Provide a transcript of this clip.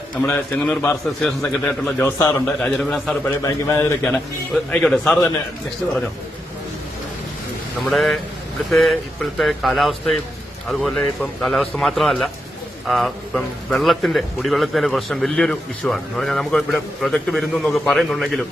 നമ്മുടെ Chengannur bar association secretary ആയിട്ടുള്ള Jose സാറുണ്ട്. രാജരമണ sir പഴയ ബാങ്ക് മാനേജറൊക്കെയാണ്. ആയിക്കോട്ടെ, സാറ് തന്നെ നെക്സ്റ്റ് പറഞ്ഞു. നമ്മുടെ ഇവിടുത്തെ ഇപ്പോഴത്തെ കാലാവസ്ഥയും അതുപോലെ ഇപ്പം കാലാവസ്ഥ മാത്രമല്ല, ഇപ്പം കുടിവെള്ളത്തിന്റെ പ്രശ്നം വലിയൊരു ഇഷ്യൂ ആണ്. എന്ന് പറഞ്ഞാൽ നമുക്ക് ഇവിടെ പ്രൊജക്ട് വരുന്നു എന്നൊക്കെ പറയുന്നുണ്ടെങ്കിലും.